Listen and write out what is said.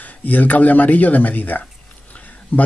Y el cable amarillo de medida.